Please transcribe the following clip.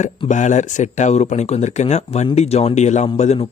Baler செட்டாக விற்பனைக்கு வந்திருக்குங்க. வண்டி ஜாண்டியெல்லாம் 50.